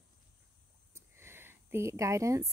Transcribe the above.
The guidance